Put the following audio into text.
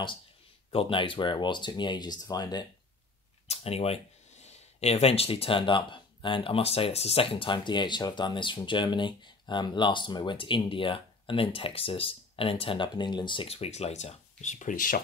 God knows where it was. It took me ages to find it. Anyway, it eventually turned up, and I must say that's the second time DHL have done this from Germany. Last time it went to India and then Texas and then turned up in England 6 weeks later, which is pretty shocking.